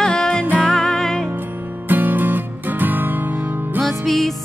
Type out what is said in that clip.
And I must be.